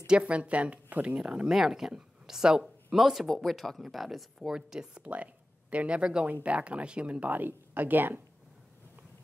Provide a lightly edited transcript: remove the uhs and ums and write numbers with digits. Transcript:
Different than putting it on a mannequin. So most of what we're talking about is for display. They're never going back on a human body again.